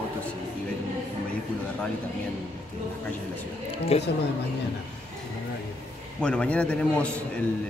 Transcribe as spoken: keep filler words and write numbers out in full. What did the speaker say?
Autos y, y ver un, un vehículo de rally también este, en las calles de la ciudad. ¿Cómo va a ser lo de mañana? El horario. Bueno, mañana tenemos el,